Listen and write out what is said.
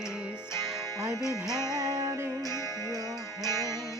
I've been held in your hand.